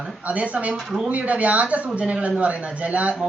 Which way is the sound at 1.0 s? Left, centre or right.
Right.